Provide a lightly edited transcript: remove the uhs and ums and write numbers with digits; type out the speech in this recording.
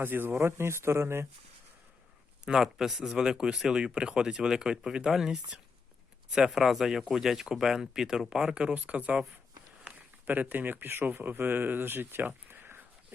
А зі зворотньої сторони надпис "З великою силою приходить велика відповідальність". Це фраза, яку дядько Бен Пітеру Паркеру сказав перед тим, як пішов в життя.